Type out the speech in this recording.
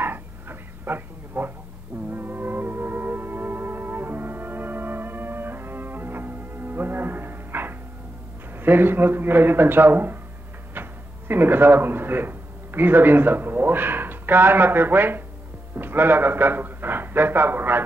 A ver, vas tú, mi mono. Doña, ¿serio si no estuviera yo tan chavo? Sí me casaba con usted. Guisa bien sabroso. Cálmate, güey. No le hagas caso, jefa. Ya está borracho.